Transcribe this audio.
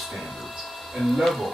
Standards and level.